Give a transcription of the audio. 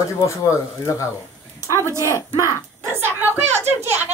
कति वर्ष भयो लखाएको? अब जे मा।